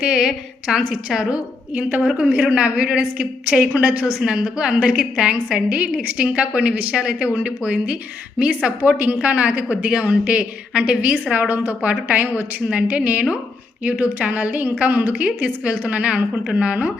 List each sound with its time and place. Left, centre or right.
0.0 s a woman's voice: centre
1.7 s a woman's voice: right
4.0 s a woman's voice: centre
8.8 s a woman's voice: right
11.1 s a woman's voice: right